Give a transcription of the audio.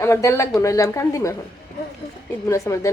আমার দেড় লাগবো, নইলে আমি কান্দিম এখন। ঈদ বোনাস আমার।